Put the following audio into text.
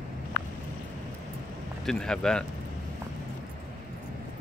Didn't have that.